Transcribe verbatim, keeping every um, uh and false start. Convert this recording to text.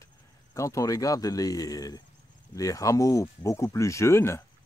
Quand on regarde les, les rameaux beaucoup plus jeunes,